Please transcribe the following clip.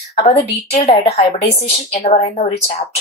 അപ്പൊ അത് ഡീറ്റെയിൽഡ് ആയിട്ട് ഹൈബ്രിഡൈസേഷൻ എന്ന് പറയുന്ന ഒരു ചാപ്റ്റർ.